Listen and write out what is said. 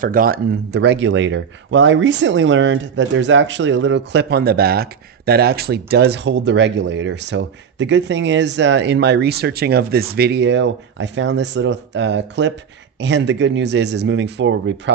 Forgotten the regulator. Well, I recently learned that there's actually a little clip on the back that actually does hold the regulator. So the good thing is, in my researching of this video, I found this little clip, and the good news is moving forward, we